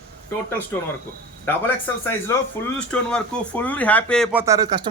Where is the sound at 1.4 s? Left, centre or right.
Centre.